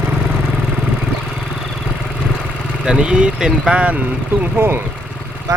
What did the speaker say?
แต่นี้เป็นบ้านตุ้งโฮ่ง บ้